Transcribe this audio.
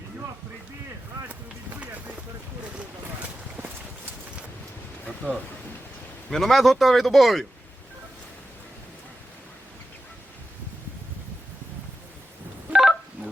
Міномет готовий до бою.